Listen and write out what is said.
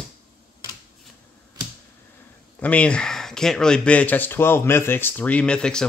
I mean, can't really bitch. That's 12 mythics, 3 mythics and